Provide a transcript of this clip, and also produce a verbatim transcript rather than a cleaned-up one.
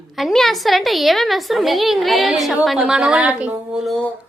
అన్నీ వేస్తారంటే ఏమేమి వేస్తారు? మెయిన్ ఇంగ్రీడియంట్స్ చెప్పండి మన వాళ్ళకి. నువ్వులు.